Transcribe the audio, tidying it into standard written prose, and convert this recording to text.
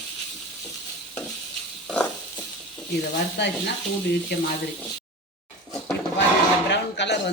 இதை வறுத்தாச்சுன்னா பூண்டு இடித்த மாதிரி. இப்போ பாருங்கள், இந்த ப்ரௌன் கலர்.